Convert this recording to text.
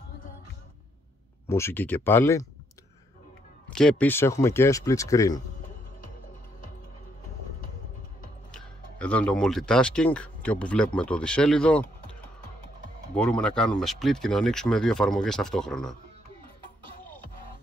Μουσική και πάλι. Και επίσης έχουμε και split screen. Εδώ είναι το multitasking και όπου βλέπουμε το δισέλιδο μπορούμε να κάνουμε split και να ανοίξουμε δύο εφαρμογές ταυτόχρονα.